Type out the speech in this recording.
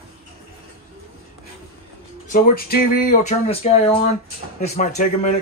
So with your TV, you'll turn this guy on. This might take a minute.